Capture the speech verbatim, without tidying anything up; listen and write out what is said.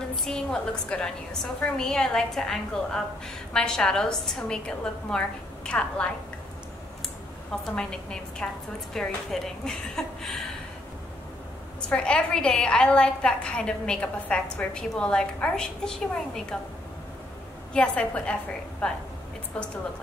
And seeing what looks good on you. So for me, I like to angle up my shadows to make it look more cat-like. Also, my nickname's Cat, so it's very fitting. For every day, I like that kind of makeup effect where people are like, Are she, is she wearing makeup? Yes, I put effort, but it's supposed to look like